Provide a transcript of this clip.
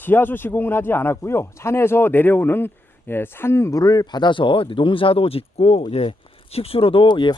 지하수 시공을 하지 않았고요. 산에서 내려오는 산물을 받아서 농사도 짓고 식수로도.